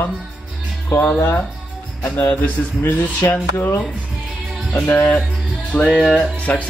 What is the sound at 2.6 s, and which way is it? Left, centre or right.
Speech, left.